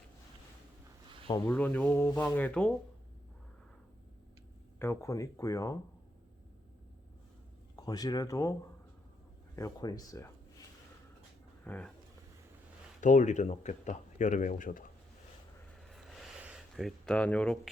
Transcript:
물론 요 방에도 에어컨 있고요. 거실에도 에어컨 있어요. 예. 더울 일은 없겠다. 여름에 오셔도. 일단 요렇게.